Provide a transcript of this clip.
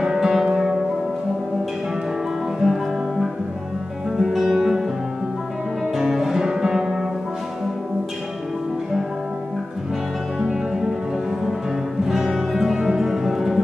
(no speech)